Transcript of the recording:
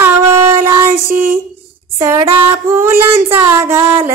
पावलाशी सडा फुलांचा घाल.